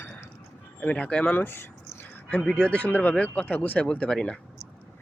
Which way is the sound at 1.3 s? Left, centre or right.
Left.